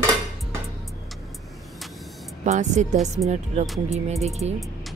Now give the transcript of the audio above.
5 से 10 मिनट रखूँगी मैं। देखिए।